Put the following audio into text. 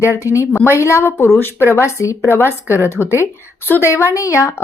विद्यार्थिनी, महिला व पुरुष प्रवासी प्रवास करत होते. सुदैवाने या.